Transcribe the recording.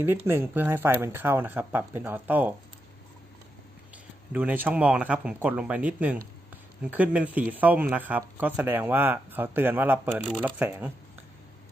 นิดนึงเพื่อให้ไฟมันเข้านะครับ ปรับเป็น auto ดูในช่องมองนะครับ ผมกดลงไปนิดนึง มันขึ้นเป็นสีส้มนะครับ ก็แสดงว่าเขาเตือนว่าเราเปิดรูรับแสง